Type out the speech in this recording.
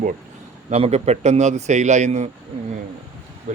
നമുക്ക് പെട്ടെന്ന് അത് സെയിലായെന്ന്.